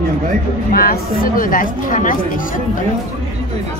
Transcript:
まっすぐ出して離してシュッと。